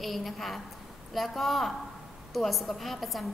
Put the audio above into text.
เองนะคะ แล้วก็ ตรวจสุขภาพประจำ